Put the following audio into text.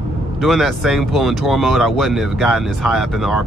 Doing that same pull in tour mode, I wouldn't have gotten as high up in the